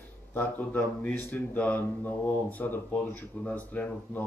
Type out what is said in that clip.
Tako da mislim da na ovom sada području kod nas trenutno.